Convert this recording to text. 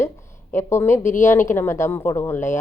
எப்போவுமே பிரியாணிக்கு நம்ம தம் போடுவோம் இல்லையா?